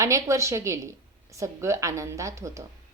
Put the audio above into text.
अनेक वर्ष गेली. सगळं आनंदात होतं.